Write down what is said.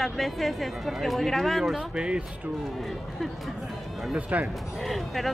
Las veces es porque voy grabando. Your space to understand. Pero